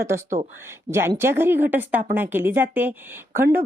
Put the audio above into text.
असतो. ज्यांच्या घरी घटस्थापना केली जाते, खंडोबा.